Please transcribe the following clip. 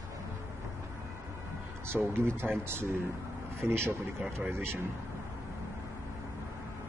So we'll give it time to finish up with the characterization.